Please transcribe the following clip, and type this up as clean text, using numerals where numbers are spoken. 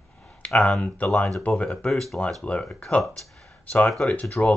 And the lines above it are boost, the lines below it are cut. So I've got it to draw